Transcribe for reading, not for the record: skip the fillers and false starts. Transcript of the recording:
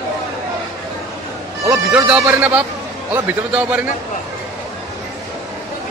অলপ ভিতৰত যাব পাৰি না বাপ? অলপ ভিতৰত যাব পাৰি না?